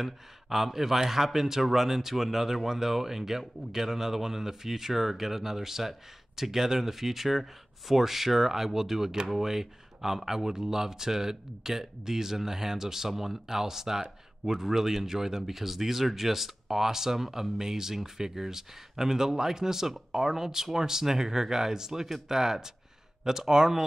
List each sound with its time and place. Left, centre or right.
0.0 s a man's voice: centre